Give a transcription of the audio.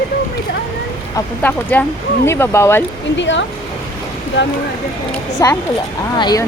Ito, may daanan. Ah, punta ako dyan. Hindi ba bawal? Hindi ah. Dami nga dyan pumupunta. Saan pala? Ah, ayun.